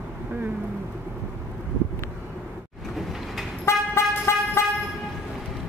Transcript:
(no speech)